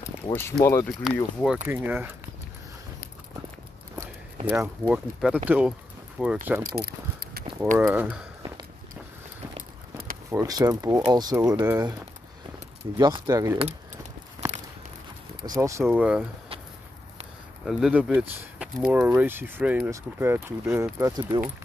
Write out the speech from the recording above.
Or a smaller degree of working, working Patterdale, for example, or for example also the Jagdterrier is also a little bit more racy frame as compared to the Patterdale.